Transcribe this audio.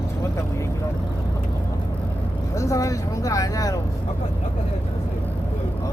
잡았다고 얘기를 하는. 다른 사람이 잡은 거 아니야, 여러분. 아까 내가 찍었어요.